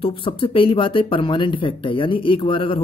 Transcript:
तो सबसे पहली बात है परमानेंट इफेक्ट है, यानी एक बार अगर।